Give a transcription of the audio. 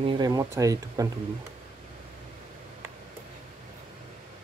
Ini remote saya hidupkan dulu.